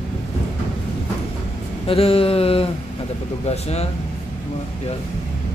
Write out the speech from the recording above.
Aduh, ada petugasnya ya.